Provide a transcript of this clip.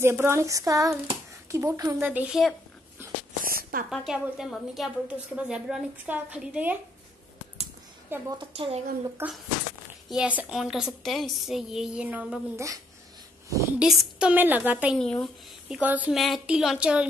जेब्रॉनिक्स का कीबोर्ड खरीदा, देखे पापा क्या बोलते हैं, मम्मी क्या बोलते हैं, उसके बाद जेब्रॉनिक्स का खरीदेंगे, यह बहुत अच्छा रहेगा हम लोग का। ये ऐसे ऑन कर सकते हैं इससे, ये नॉर्मल बंदा है। डिस्क तो मैं लगाता ही नहीं हूँ because मैं टी लॉन्चर।